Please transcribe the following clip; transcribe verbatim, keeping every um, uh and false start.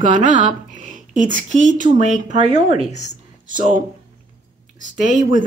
Gone up, it's key to make priorities. So stay within.